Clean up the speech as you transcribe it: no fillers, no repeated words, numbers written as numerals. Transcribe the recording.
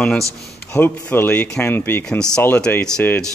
Hopefully can be consolidated.